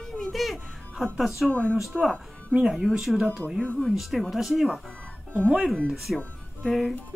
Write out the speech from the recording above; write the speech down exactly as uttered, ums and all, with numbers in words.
意味で発達障害の人は皆優秀だというふうにして私には思えるんですよ。で、